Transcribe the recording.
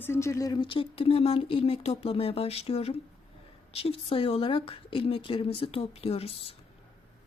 Zincirlerimi çektim. Hemen ilmek toplamaya başlıyorum. Çift sayı olarak ilmeklerimizi topluyoruz.